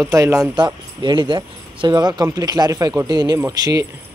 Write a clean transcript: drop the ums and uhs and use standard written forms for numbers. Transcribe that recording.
ಇಲ್ಲ ಅಂತ ಹೇಳಿದೆ. ಸೊ ಇವಾಗ ಕಂಪ್ಲೀಟ್ ಕ್ಲಾರಿಫೈ ಕೊಟ್ಟಿದ್ದೀನಿ. ಮಕ್ಷಿ.